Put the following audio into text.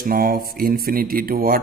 Of infinity to what?